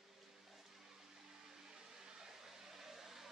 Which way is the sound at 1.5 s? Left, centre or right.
Right.